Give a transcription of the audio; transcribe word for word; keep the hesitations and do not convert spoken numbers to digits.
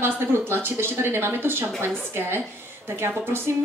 Vás nebudu tlačit, ještě tady nemáme to šampaňské, tak já poprosím.